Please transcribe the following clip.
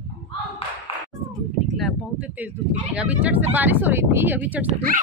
धूप निकला है, बहुत ही तेज धूप निकली है। अभी चट से बारिश हो रही थी, अभी चट से धूप।